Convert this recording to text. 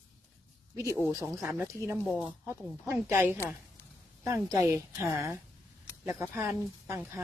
วิดีโอ2-3 นาทีนำบ่เฮาต้องตั้งใจค่ะ ตั้งใจหา แล้วก็ผ่านตั้งค่า